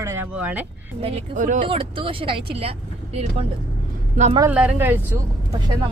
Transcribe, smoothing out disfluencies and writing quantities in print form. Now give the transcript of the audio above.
ഞാൻ പോവാണ്. ബെല്ലക്ക് ഫുഡ് കൊടുത്തു, പക്ഷെ കഴിച്ചില്ല. ഇരിപ്പുണ്ട്. നമ്മളെല്ലാരും കഴിച്ചു, പക്ഷെ.